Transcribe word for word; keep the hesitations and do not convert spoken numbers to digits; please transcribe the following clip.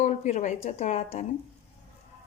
गोल फिरवायचं तळहाताने.